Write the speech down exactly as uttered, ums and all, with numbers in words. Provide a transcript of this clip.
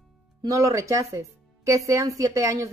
No lo rechaces, que sean siete años.